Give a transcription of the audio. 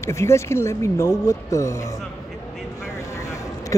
If you guys can let me know what the...